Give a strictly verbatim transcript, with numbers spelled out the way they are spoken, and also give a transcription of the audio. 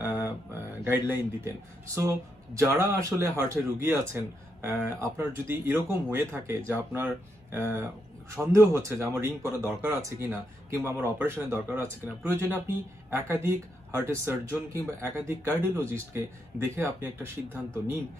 Guideline দিতেন। So যারা আসলে হার্টের রোগী আছেন, আপনার যদি এরকম হয়ে থাকে যে আপনার সন্দেহ হচ্ছে যে আমার রিং পরা দরকার আছে কিনা কিংবা আমার অপারেশনের দরকার আছে কিনা, প্রয়োজনে আপনি একাধিক হার্টের সার্জন কিংবা একাধিক কার্ডিওলজিস্টকে দেখে আপনি একটা সিদ্ধান্ত নিন।